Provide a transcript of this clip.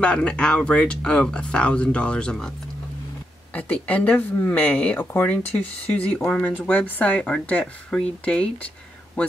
About an average of $1,000 a month. At the end of May, according to Suze Orman's website, our debt-free date was